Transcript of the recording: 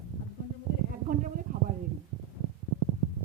আধ ঘন্টার মধ্যে, 1 ঘন্টার মধ্যে খাবার রেডি।